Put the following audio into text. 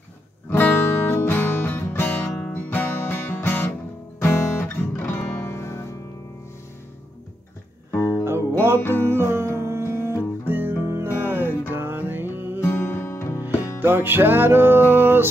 I walk alone the thin line, darling. Dark shadows.